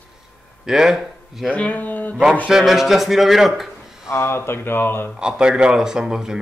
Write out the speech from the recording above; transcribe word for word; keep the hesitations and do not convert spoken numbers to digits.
Je, že Je, vám přejeme šťastný nový rok. A tak dále. A tak dále samozřejmě.